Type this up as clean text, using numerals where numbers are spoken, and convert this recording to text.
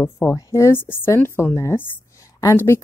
For his sinfulness and